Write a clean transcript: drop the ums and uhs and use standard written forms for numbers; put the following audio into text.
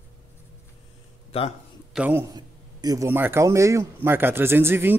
Tá? Então, eu vou marcar o meio, marcar 320.